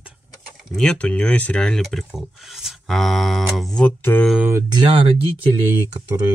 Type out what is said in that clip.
Нет, у нее есть реальный прикол. Вот для родителей, которые